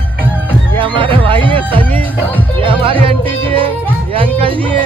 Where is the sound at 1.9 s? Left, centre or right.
Centre.